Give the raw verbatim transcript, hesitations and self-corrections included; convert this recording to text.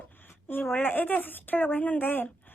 이 원래 엘지에서 시키려고 했는데.